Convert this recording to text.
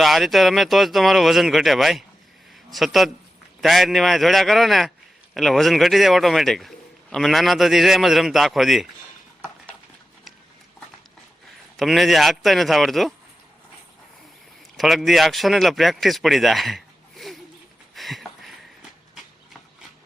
આ રીતે રમે તો જ તમારું વજન ઘટે ભાઈ. સતત ટાયરની વાંહે જોડા કરો ને એટલે વજન ઘટી જાય ઓટોમેટિક. અમે નાના તો જો એમ જ રમતા આખો દી. તમને જે હાંકતા નથી આવડતું, થોડાક દી હાંકશો ને એટલે પ્રેક્ટિસ પડી જાય.